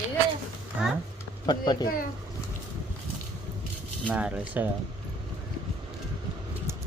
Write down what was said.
हा, फटफटी नारळ सगळं.